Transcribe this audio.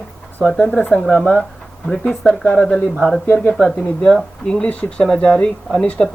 ಸ್ವಾತಂತ್ರ್ಯ ಸಂಗ್ರಾಮ, ಬ್ರಿಟಿಷ್ ಸರ್ಕಾರದಲ್ಲಿ ಭಾರತೀಯರಿಗೆ ಪ್ರಾತಿನಿಧ್ಯ, ಇಂಗ್ಲಿಷ್ ಶಿಕ್ಷಣ ಜಾರಿ, ಅನಿಷ್ಟ.